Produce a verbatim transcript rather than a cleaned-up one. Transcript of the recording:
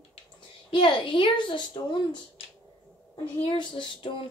Yeah, here's the stones. And here's the stone.